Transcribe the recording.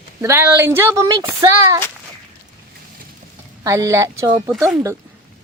ഇത് വെള്ളയും ചോപ്പും മിക്സാ അല്ല, ചോപ്പ് തൊണ്ട്.